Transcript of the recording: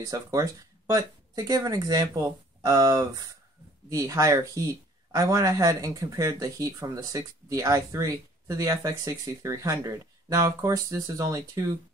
Of course, but to give an example of the higher heat, I went ahead and compared the heat from the i3 to the FX6300. Now, of course, this is only two